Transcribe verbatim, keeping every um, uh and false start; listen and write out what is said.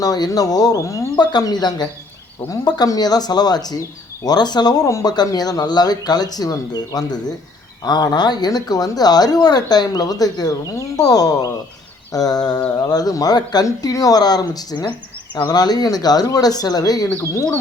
என்னவோ ரொம்ப கம்மி தாங்க, ரொம்ப கம்மியாக தான் செலவாச்சு. உர செலவும் ரொம்ப கம்மியாக தான், நல்லாவே களைச்சி வந்து வந்தது. ஆனால் எனக்கு வந்து அறுவடை டைமில் வந்து ரொம்ப, அதாவது மழை கண்டினியூவாக வர ஆரம்பிச்சிச்சுங்க. அதனாலேயே எனக்கு அறுவடை செலவே எனக்கு மூணு.